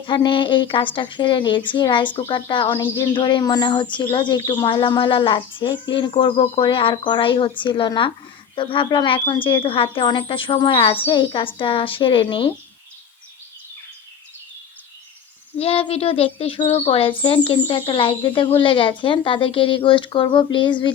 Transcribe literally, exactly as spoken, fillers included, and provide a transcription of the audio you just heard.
এখানে এই কাজটা সেরে নিয়েছি। রাইস কুকারটা অনেক দিন ধরেই মনে হচ্ছিল যে একটু ময়লা ময়লা লাগছে, ক্লিন করব করে আর করাই হচ্ছিল না। তো ভাবলাম এখন যেহেতু হাতে অনেকটা সময় আছে এই কাজটা সেরে নিই। যারা ভিডিও দেখতে শুরু করেছেন কিন্তু একটা লাইক দিতে ভুলে গেছেন তাদেরকে রিকোয়েস্ট করব প্লিজ।